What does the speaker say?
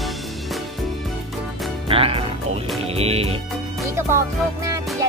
โอเค นี่กระบอกโชคหน้าที่